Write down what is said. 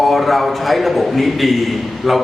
อเราใช้ระบบนี้ดีเรา